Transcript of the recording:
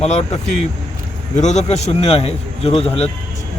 मला वाटतं की विरोधकच शून्य आहे, झिरो झालेत.